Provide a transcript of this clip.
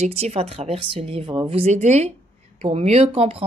Objectif à travers ce livre, vous aider pour mieux comprendre.